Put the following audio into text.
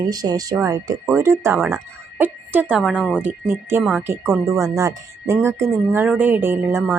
ശേഷമായിട്ട് ഒരു തവണ, ഒറ്റ തവണ ഓതി നിത്യമാക്കി കൊണ്ടുവന്നാൽ നിങ്ങൾക്ക് നിങ്ങളുടെ ഇടയിലുള്ള